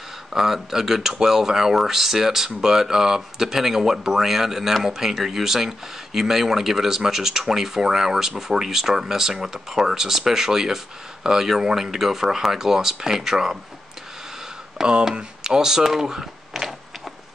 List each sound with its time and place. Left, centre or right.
0.3 s speech: centre
14.8 s speech: centre